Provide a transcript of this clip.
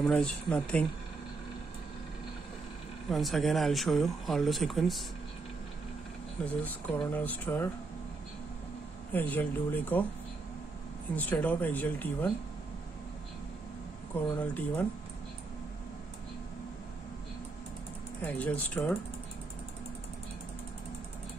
Hemorrhage, nothing. Once again, I'll show you all the sequence. This is coronal stir, axial dual echo instead of axial T1, coronal T1, axial stir.